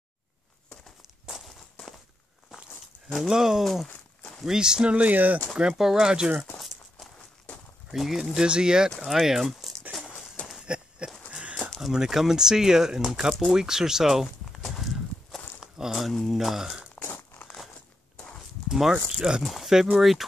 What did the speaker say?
Hello, Reese Nelea, Grandpa Roger. Are you getting dizzy yet? I am. I'm going to come and see you in a couple weeks or so on February